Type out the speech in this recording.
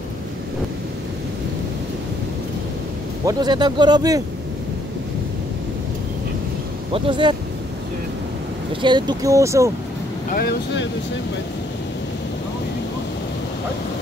What was that, Uncle Robbie? What was that? The shad took you also. I also have the same bite.